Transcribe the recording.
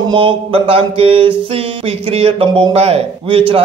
មកដណ្ដើមគេស៊ីពីគ្រាដំបូងដែរវាច្រើន។